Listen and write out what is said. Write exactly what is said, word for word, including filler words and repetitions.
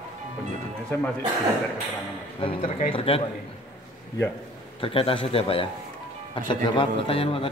Penyidiknya saya masih diminta keterangan, Mas. Tapi terkait, terkait itu, Pak, ya? Terkait aset ya, Pak ya. Ada berapa pertanyaan, Pak?